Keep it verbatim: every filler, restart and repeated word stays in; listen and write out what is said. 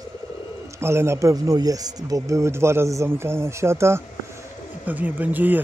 Ale na pewno jest, bo były dwa razy zamykane siata i pewnie będzie jeszcze.